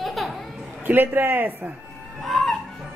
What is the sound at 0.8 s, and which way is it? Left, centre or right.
Speech, right.